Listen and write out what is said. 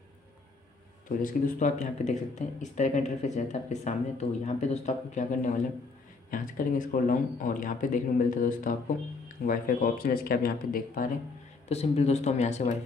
तो जैसे कि दोस्तों आप यहाँ पे देख सकते हैं इस तरह का इंटरफेस रहता है आपके सामने। तो यहाँ पे दोस्तों आपको क्या करने वाला है, यहाँ से करेंगे स्क्रॉल डाउन और यहाँ पे देखने को मिलता है दोस्तों आपको वाईफाई का ऑप्शन, जैसे कि आप यहाँ पे देख पा रहे हैं। तो सिंपल दोस्तों हम यहाँ से वाईफाई।